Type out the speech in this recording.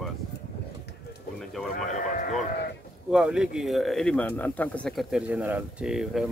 Bëgg nañ développement élevage lool. Waaw, léegi Elimane, en tant que secrétaire général te vraiment.